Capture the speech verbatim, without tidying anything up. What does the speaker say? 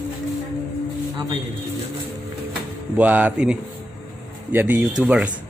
Apa ini video? Buat ini jadi YouTubers.